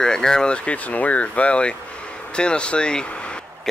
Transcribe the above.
Here at Grandmother's Kitchen in Wears Valley, Tennessee.